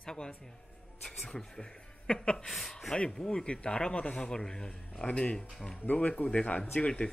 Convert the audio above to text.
사과하세요. 죄송합니다. 아니 뭐 이렇게 나라마다 사과를 해야 돼. 아니 너 왜 꼭 내가 안 찍을 때.